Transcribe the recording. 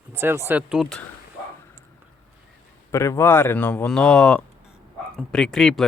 Це все тут приварено, воно прикріплено.